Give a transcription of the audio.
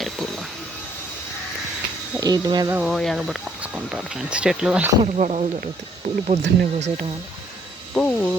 పూలు వీటి మీద ఎగబడి కోసుకుంటారు ఫ్రెండ్స్. చెట్ల వల్ల కూడా గొడవలు జరుగుతాయి పూలు పొద్దున్నే కోసేయటం వల్ల. పువ్వు.